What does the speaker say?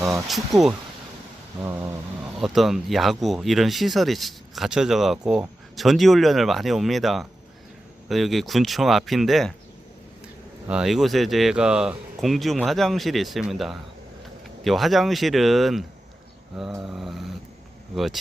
축구, 어떤 야구 이런 시설이 갖춰져 갖고 전지훈련을 많이 옵니다. 여기 군청 앞인데 이곳에 제가 공중 화장실이 있습니다. 이 화장실은